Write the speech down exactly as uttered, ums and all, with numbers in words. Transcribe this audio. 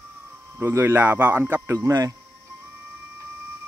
Rồi người lạ vào ăn cắp trứng này.